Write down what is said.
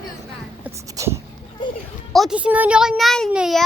32. Otizm ne ya?